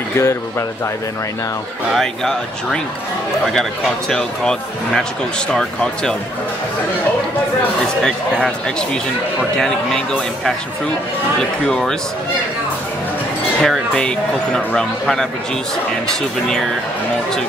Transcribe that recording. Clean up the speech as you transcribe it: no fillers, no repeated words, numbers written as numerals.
Good, we're about to dive in right now. I got a drink. I got a cocktail called Magical Star Cocktail. It has Xfusion organic mango and passion fruit liqueurs, Parrot Bay coconut rum, pineapple juice, and souvenir multi.